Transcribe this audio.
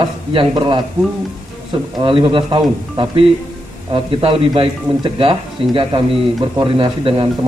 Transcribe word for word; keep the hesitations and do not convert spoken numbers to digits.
Yang berlaku lima belas tahun, tapi kita lebih baik mencegah sehingga kami berkoordinasi dengan teman.